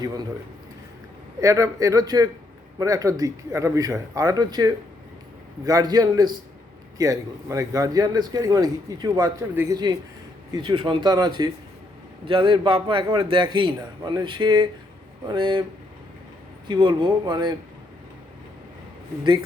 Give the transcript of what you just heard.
জীবন ধরে। এটা হচ্ছে মানে একটা দিক, একটা বিষয়। আর একটা হচ্ছে গার্জিয়ানলেস কেয়ারিং। মানে গার্জিয়ানলেস কেয়ারিং মানে কি, কিছু বাচ্চা দেখেছি, কিছু সন্তান আছে যাদের বাপ মা একেবারে দেখেই না, মানে সে মানে কী বলবো, মানে।